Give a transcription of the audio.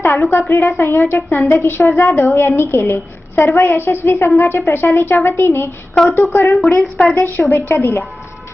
तालुका क्रीडा संयोजक नंदकिशोर जाधव यांनी केले. सर्व यशस्वी संघाचे प्रशालेच्या वतीने कौतुक करून पुढील स्पर्धेत शुभेच्छा दिल्या.